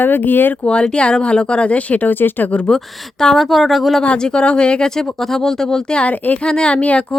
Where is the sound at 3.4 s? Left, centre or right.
Centre.